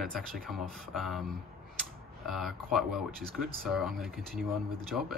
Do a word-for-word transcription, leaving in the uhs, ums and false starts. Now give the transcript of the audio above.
It's actually come off um, uh, quite well, which is good. So I'm gonna continue on with the job.